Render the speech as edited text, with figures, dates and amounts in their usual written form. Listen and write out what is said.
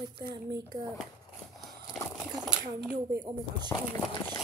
Like that makeup. I got the crown. No way. Oh my gosh. Oh my gosh.